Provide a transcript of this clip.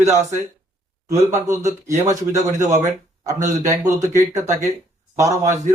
আছে, 12 মান্থ পর্যন্ত ইএমআই সুবিধা করে নিতে পারবেন। আপনার যদি ব্যাংক প্রদত্ত ক্রেডিট কার্ড থাকে, 12 মাস 0।